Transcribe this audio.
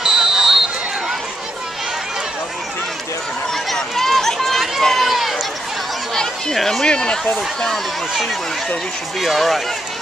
Double team Devin every time. Yeah, and we have enough other talented receivers, so we should be all right.